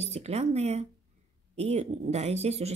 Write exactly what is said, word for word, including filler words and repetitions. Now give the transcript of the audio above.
Стеклянные. И да, и здесь уже.